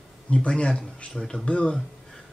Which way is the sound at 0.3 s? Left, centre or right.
Left.